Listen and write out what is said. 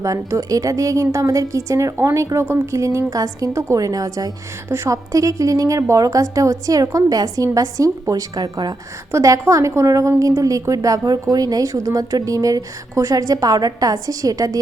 তো এটা দিয়ে কিন্তু আমাদের কিচেনের অনেক রকম ক্লিনিং কাজ কিন্তু করে নেওয়া যায়। তো সব থেকে ক্লিনিংয়ের বড় কাজটা হচ্ছে এরকম বেসিন বা সিঙ্ক পরিষ্কার করা। তো দেখো আমি কোনো রকম কিন্তু লিকুইড ব্যবহার করি নাই, শুধুমাত্র ডিমের খোসার যে পাউডারটা আছে সেটা দিয়ে।